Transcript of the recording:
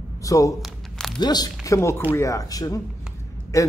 So this chemical reaction and